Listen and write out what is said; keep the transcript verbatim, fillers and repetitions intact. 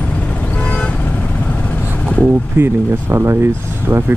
Scope ही नहीं है साला इस ट्रैफिक।